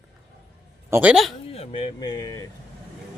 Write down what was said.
Okay na. Ay, may.